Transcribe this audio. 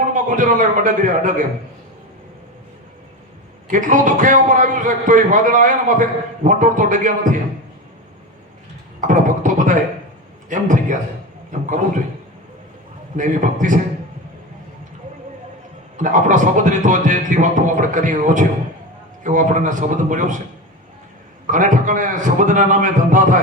ગુજરેલા અડગ રહ્યા, અડગ એમ. કેટલું દુઃખ એ ઉપર આવ્યું છે તો એ વાદળા આવ્યા ને માથે વંટોળ તો ડગ્યા નથી એમ. આપણા ભક્તો બધા એમ થઈ ગયા છે, એમ કરવું જોઈએ અને એવી ભક્તિ છે. અને આપણા શબ્દની તો જેટલી વાતો આપણે કરીએ ઓછી, એવો આપણને શબ્દ મળ્યો છે. ઘણે ઠકાણે શબ્દના નામે ધંધા થાય.